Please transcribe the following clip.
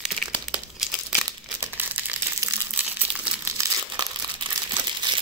(no speech)